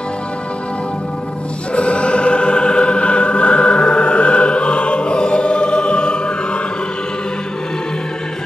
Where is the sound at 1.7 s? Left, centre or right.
Left.